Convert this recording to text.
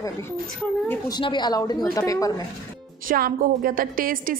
ये पूछना भी अलाउड नहीं होता पेपर में। शाम को हो गया था टेस्टी।